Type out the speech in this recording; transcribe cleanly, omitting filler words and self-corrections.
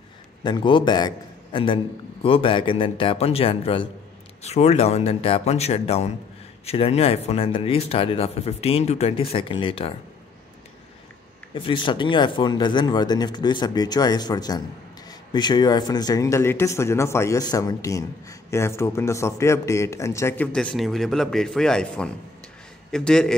Then go back and then go back and then tap on general, scroll down and then tap on shutdown, shut down your iPhone and then restart it after 15 to 20 seconds later. If restarting your iPhone doesn't work, then you have to do is update your iOS version. Be sure your iPhone is running the latest version of iOS 17. You have to open the software update and check if there's an available update for your iPhone. If there